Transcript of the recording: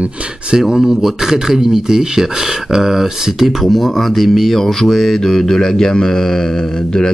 C'est en nombre très très limité. C'était pour moi un des meilleurs jouets de la gamme.